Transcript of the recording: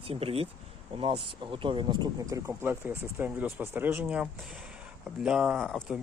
Всім привіт! У нас готові наступні три комплекти систем відеоспостереження для автомобілів.